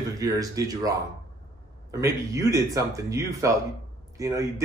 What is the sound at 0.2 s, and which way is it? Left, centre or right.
A man's voice, centre.